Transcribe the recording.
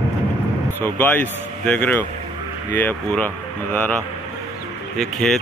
So guys देख रहे हो ये है पूरा नज़ारा, ये खेत।